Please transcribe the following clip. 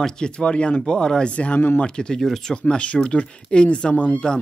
Market var. Yəni bu ərazi həmin marketə görə çox məşhurdur. Eyni zamanda.